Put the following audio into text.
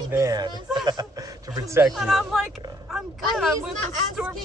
Man to protect you. And I'm like, I'm good. I'm with the storm.